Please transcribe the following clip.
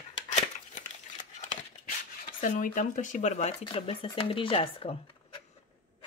Să nu uităm că și bărbații trebuie să se îngrijească.